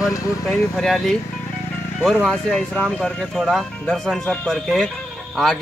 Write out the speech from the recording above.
फूट कहीं भी फरियाली और वहाँ से विश्राम करके थोड़ा दर्शन सब करके आगे।